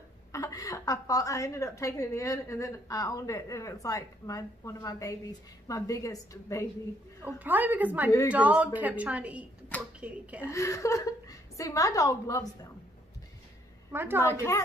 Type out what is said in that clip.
I ended up taking it in, and then I owned it, and it's like one of my babies, my biggest baby. Well, probably because my dog kept trying to eat the poor kitty cat. See, my dog loves them. My dog cat.